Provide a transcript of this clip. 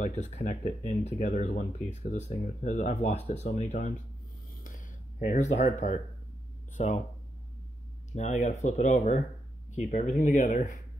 Like just connect it in together as one piece, because this thing, I've lost it so many times. Okay, here's the hard part. So now you got to flip it over, keep everything together.